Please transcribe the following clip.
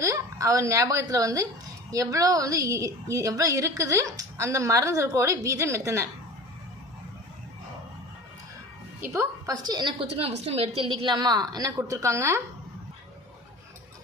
அவர் ஞாபகத்தில் வந்து எவ்வளோ வந்து எவ்வளோ இருக்குது, அந்த மறந்த சொற்களோட வீதம் எத்தனை? இப்போது ஃபஸ்ட்டு என்ன கொடுத்துருக்காங்க? ஃபஸ்ட்டு நம்ம எடுத்து எழுதிக்கலாமா? என்ன கொடுத்துருக்காங்க?